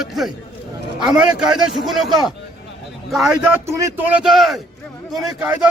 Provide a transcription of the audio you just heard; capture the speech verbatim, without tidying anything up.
नाही. आम्हाला कायदा शिकू नका. कायदा तुम्ही तोडत आहे, तुम्ही कायदा.